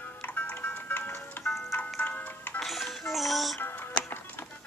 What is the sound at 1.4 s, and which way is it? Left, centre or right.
Music, left.